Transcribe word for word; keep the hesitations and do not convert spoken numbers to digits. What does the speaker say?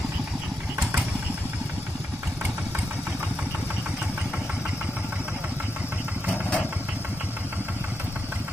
(no speech)